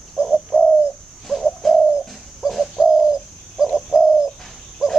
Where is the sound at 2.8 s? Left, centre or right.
Centre.